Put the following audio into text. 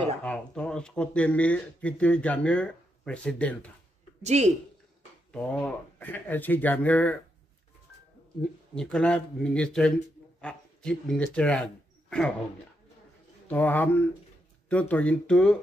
हाँ, तो उसको टाइम में पीटर जामिर प्रेसिडेंट था। जी। तो ऐसी जामिर निकला minister, chief minister हो गया। तो हम 2002।